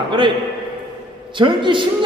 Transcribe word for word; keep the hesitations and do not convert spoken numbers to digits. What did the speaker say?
그래, 전기 십 년.